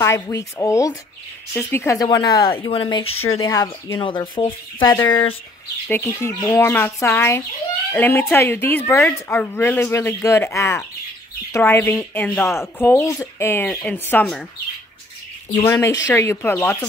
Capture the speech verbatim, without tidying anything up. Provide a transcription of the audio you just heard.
Five weeks old, just because they wanna, you wanna make sure they have, you know, their full feathers, they can keep warm outside. Let me tell you, these birds are really, really good at thriving in the cold and in summer. You wanna make sure you put lots of